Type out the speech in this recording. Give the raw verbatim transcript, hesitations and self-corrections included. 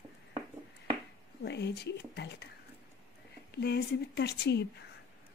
وادي التالتة. لازم الترتيب.